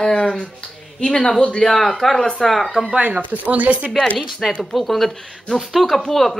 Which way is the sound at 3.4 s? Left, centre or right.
Right.